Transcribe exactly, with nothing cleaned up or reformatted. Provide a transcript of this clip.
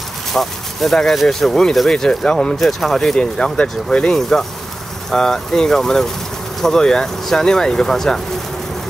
好，那大概这是五米的位置，然后我们这插好这个电极，然后再指挥另一个，呃，另一个我们的操作员向另外一个方向。